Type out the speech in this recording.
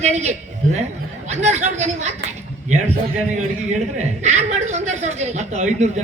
ಜನಿಗೆ. ಅದೇ? 1,500 ಜನಿಗೆ ಮಾತ್ರ. 2000 ಜನ ಅಡುಗೆ ಹೇಳಿದ್ರೆ? ನಾನು ಮಾಡುದು 1,500 ಜನಿಗೆ. ಮತ್ತೆ 500 ಜನ.